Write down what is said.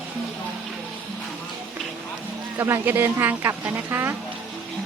กำลังจะเดินทางกลับกันนะคะ